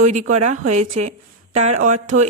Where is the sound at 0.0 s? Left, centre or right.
Right.